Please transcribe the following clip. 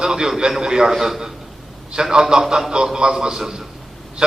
Diyor, beni uyardın. Sen Allah'tan korkmaz mısın?